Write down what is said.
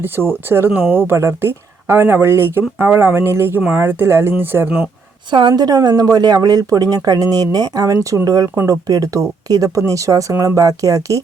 ഒരു ചെറു നോവ് പടർത്തി അവൻ അവളിലേക്കും അവൾ അവനിലേക്കും ആഴത്തിൽ അലിഞ്ഞു ചേർന്നു. സാന്ത്വനമെന്ന പോലെ അവളിൽ പൊടിഞ്ഞ കണ്ണുനീരിനെ അവൻ ചുണ്ടുകൾ കൊണ്ട് ഒപ്പിയെടുത്തു. കിതപ്പ് നിശ്വാസങ്ങളും ബാക്കിയാക്കി.